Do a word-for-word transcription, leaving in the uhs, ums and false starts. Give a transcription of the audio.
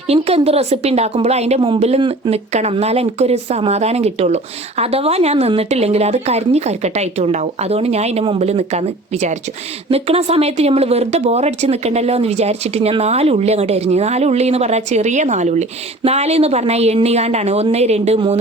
എനിക്ക് എന്ത് റെസിപ്പി ഉണ്ടാക്കുമ്പോഴും അതിന്റെ മുമ്പിൽ നിൽക്കണം, എന്നാലേ എനിക്കൊരു സമാധാനം കിട്ടുള്ളൂ. അഥവാ ഞാൻ നിന്നിട്ടില്ലെങ്കിൽ അത് കരിഞ്ഞ് കരിക്കട്ടായിട്ടുണ്ടാവും. അതുകൊണ്ട് ഞാൻ അതിന്റെ മുമ്പിൽ നിൽക്കാമെന്ന് വിചാരിച്ചു. നിൽക്കണ സമയത്ത് നമ്മൾ വെറുതെ ബോറടിച്ച് നിൽക്കണ്ടല്ലോ എന്ന് വിചാരിച്ചിട്ട് ഞാൻ നാല് ഉള്ളി അങ്ങോട്ട് എരിഞ്ഞു. നാല് ഉള്ളി എന്ന് പറഞ്ഞാൽ ചെറിയ നാലുള്ളി. നാല് എന്ന് പറഞ്ഞാൽ എണ്ണികാണ്ടാണ്, ഒന്ന് രണ്ട് മൂന്ന്.